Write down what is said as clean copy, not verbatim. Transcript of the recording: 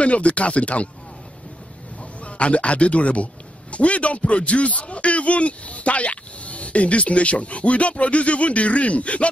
Many of the cars in town? And are they durable? We don't produce even tire in this nation. We don't produce even the rim. Not